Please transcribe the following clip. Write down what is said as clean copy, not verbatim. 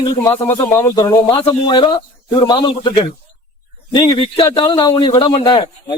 எங்களுக்கு மாசம் மாசம் மாமூல் தரணும். மாசம் 3000 இவர் மாமூல் கொடுத்துருக்காரு. நீங்க விக்காட்டாலும் நான் உன்னை விட மாட்டேன்.